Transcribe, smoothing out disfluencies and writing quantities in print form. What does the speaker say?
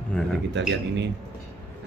Jadi kita lihat ini.